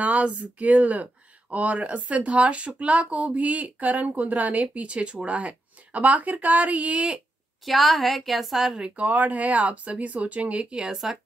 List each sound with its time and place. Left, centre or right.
0.0 s speech: right
4.8 s speech: right
5.9 s speech: right
7.6 s a woman's voice: centre
8.9 s speech: right